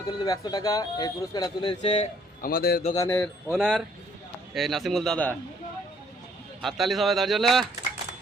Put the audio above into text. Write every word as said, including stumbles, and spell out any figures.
তুলে দেবো একশো টাকা। এই পুরস্কারটা তুলে দিচ্ছে আমাদের দোকানের ওনার এই নাসিমুল দাদা। হাততালি সবাই তার জন্য।